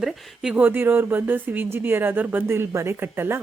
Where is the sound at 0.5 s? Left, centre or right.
Right.